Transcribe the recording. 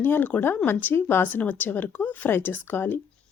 ధనియాలు కూడా మంచి వాసన వచ్చే వరకు ఫ్రై చేసుకోవాలి.